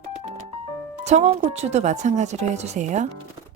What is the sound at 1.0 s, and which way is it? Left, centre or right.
Speech, right.